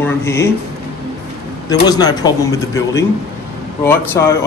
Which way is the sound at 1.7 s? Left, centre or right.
Centre.